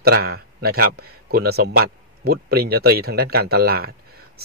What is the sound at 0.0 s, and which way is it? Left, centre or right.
Speech, right.